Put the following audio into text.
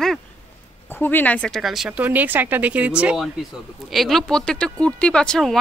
হ্যাঁ, খুবই নাইস একটা কালেকশন। তো নেক্সট একটা দেখিয়ে দিচ্ছি। এগুলো প্রত্যেকটা কুর্তি পাচ্ছেন।